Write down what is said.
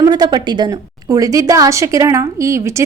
ಮೃತಪಟ್ಟಿದ್ದನು. ಉಳಿದಿದ್ದ ಆಶಾಕಿರಣ ಈ ವಿಚಿತ್ರ.